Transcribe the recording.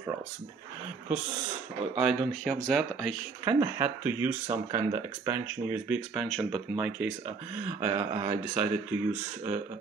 Because I don't have that, I kind of had to use some kind of expansion, USB expansion, but in my case I decided to use